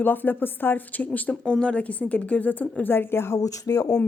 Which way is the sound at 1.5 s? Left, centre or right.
Centre.